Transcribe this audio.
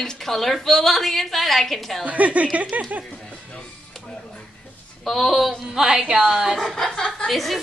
Colorful on the inside, I can tell already. Oh my god. This is